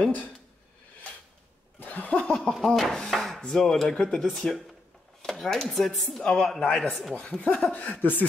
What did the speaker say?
So, dann könnt ihr das hier reinsetzen, aber nein, das ist